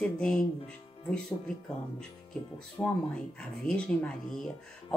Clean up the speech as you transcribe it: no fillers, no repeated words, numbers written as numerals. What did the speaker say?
Concedei-nos, vos suplicamos, que por sua mãe, a Virgem Maria,